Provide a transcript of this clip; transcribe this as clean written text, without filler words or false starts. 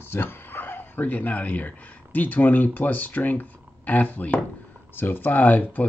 So we're getting out of here. D20 plus strength, athlete. So 5 plus